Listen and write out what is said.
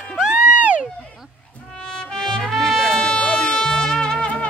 Hi!